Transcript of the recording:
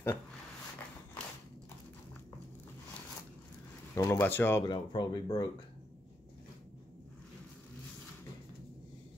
Don't know about y'all, but I would probably be broke.